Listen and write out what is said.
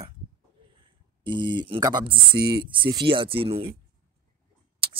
E m kapab di se fyète nou wi.